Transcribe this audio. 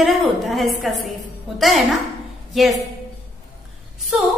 तरह होता है इसका शेप, होता है ना? यस। सो।